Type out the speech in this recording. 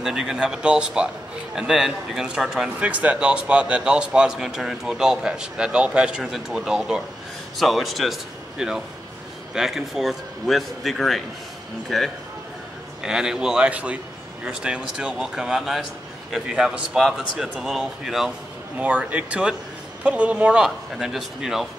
And then you're going to have a dull spot. And then you're going to start trying to fix that dull spot. That dull spot is going to turn into a dull patch. That dull patch turns into a dull door. So it's just, you know, back and forth with the grain, okay? And it will actually, your stainless steel will come out nicely. If you have a spot that's got a little, you know, more ick to it, put a little more on, and then just, you know,